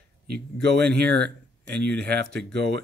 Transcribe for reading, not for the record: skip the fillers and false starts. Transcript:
You go in here and you'd have to go